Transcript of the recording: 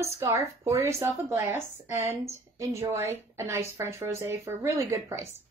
A scarf, pour yourself a glass, and enjoy a nice French rosé for a really good price.